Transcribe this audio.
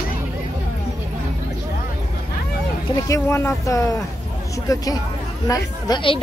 Can I get one of the sugar cane? Not the 8.